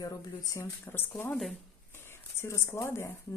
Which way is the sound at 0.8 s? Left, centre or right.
Left.